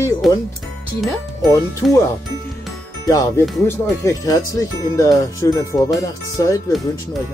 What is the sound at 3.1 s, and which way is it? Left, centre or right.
Speech, centre.